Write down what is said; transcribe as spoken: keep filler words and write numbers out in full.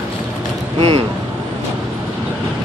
Hmm.